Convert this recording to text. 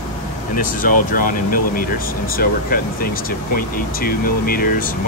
And this is all drawn in millimeters, and so we're cutting things to 0.82 millimeters and